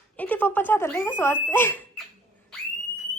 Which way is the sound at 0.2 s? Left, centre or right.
Centre.